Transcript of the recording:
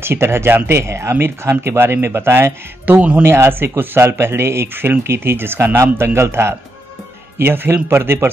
अच्छी तरह जानते हैं। आमिर खान के बारे में बताएं तो उन्होंने आज से कुछ साल पहले एक फिल्म की थी जिसका नाम दंगल था। यह फिल्म पर्दे पर।